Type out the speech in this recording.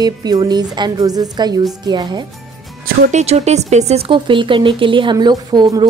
Peonies and roses का use किया है। छोटे छोटे स्पेसेस को फिल करने के लिए हम लोग फोम